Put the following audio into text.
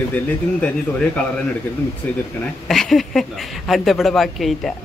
എല്ലാത്തിനും തെരഞ്ഞിട്ട് ഒരേ കളർ തന്നെ എടുക്കരുത്, മിക്സ് ചെയ്തെടുക്കണേ. അതെവിടെ ബാക്കിയായിട്ടാ.